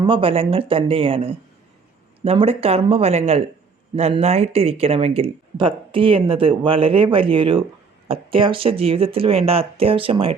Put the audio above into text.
കർമ്മഫലങ്ങൾ തന്നെയാണ്. നമ്മുടെ കർമ്മഫലങ്ങൾ നന്നായിട്ടിരിക്കണമെങ്കിൽ ഭക്തി എന്നത് വളരെ വലിയൊരു അത്യാവശ്യ, ജീവിതത്തിൽ വേണ്ട അത്യാവശ്യമായിട്ട്.